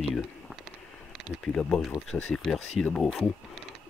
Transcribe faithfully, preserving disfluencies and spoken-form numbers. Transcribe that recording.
Et puis là-bas, je vois que ça s'éclaircit là-bas au fond.